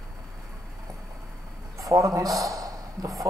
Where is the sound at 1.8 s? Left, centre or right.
Right.